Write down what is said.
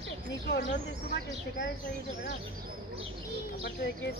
Nico, no te subas que te caes ahí de verdad. Aparte de que es